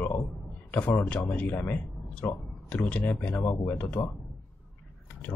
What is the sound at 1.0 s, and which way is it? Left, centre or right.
A man's voice, left.